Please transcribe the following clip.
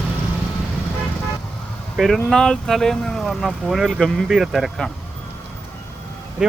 പെരുന്നാൾ തലേന്ന് എന്ന് പറഞ്ഞാൽ പൂനൂരിൽ ഗംഭീര തിരക്കാണ്.